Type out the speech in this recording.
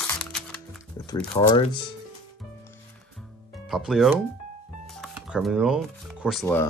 The 3 cards. Popplio, Criminal, Corsola.